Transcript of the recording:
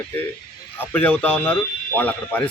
అప్పచెబుతా ఉన్నారు. వాళ్ళు అక్కడ.